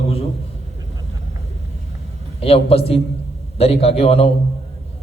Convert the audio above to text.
છું. અહીંયા ઉપસ્થિત દરેક આગેવાનો.